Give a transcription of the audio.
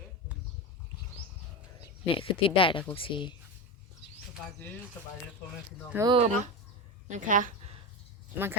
เนี่ยคือติดได้แล้วพวกสี สบายดีสบายดีพ่อแม่พี่น้อง โอ้มันค่ะ มัน